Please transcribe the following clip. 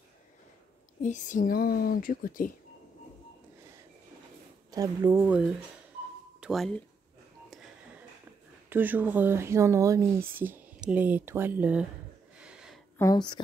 Et sinon, du côté, tableau, toile. Toujours, ils en ont remis ici les toiles 11.